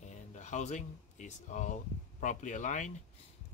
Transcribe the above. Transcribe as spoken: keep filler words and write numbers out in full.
And the housing is all properly aligned.